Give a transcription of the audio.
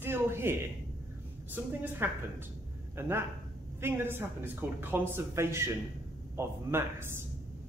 Still here. Something has happened, and that thing that has happened is called conservation of mass.